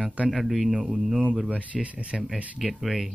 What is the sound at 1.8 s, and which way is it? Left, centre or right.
Speech, right.